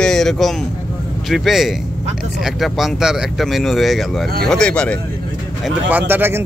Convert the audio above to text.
এরকম ট্রিপে একটা পান্তার একটা মেনু হয়ে গেল আর কি, হতেই পারে। কিন্তু পান্তাটা কিন্তু।